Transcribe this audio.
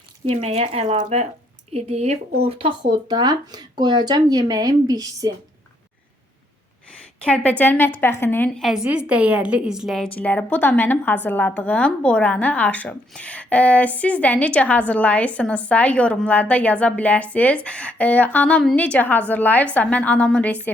Yeməyə əlavə edib orta xodda qoyacağam, yeməyim bişsin. Kəlbəcər mətbəxinin əziz, dəyərli izləyiciləri, bu da mənim hazırladığım boranı aşı. Siz də necə hazırlayırsınızsa yorumlarda yaza bilərsiniz. Anam necə hazırlayıbsa, mən anamın reseptini